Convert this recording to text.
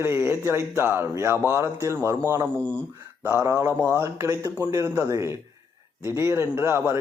திளைத்தார். வியாபாரத்தில் வருமானமும் தாராளமாக கிடைத்து கொண்டிருந்தது. திடீரென்று அவர்